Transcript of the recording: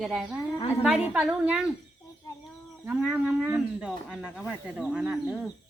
ก็ได้ว่าสบายดีป่ะลุงยัง งามงามงามงาม มันดอกอันนั้นก็ว่าแต่ดอกอันนั้นเด้อ